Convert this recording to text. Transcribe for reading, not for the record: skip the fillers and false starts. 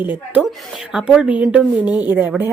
എത്തും. അപ്പോൾ വീണ്ടും ഇനി ഇതെവിടെ